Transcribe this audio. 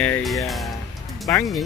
Bán những.